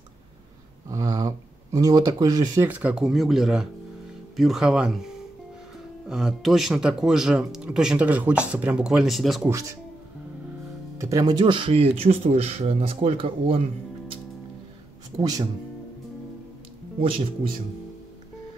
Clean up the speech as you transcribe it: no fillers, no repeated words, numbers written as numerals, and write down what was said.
У него такой же эффект, как у Мюглера Pure Havane. Точно так же хочется прям буквально себя скушать. Ты прям идешь и чувствуешь, насколько он вкусен. Очень вкусен.